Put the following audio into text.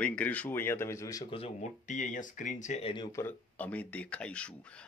કરીશું. અહીંયા તમે જોઈ શકો છો, મોટી અહીંયા સ્ક્રીન છે, એની ઉપર અમે દેખાઈશું.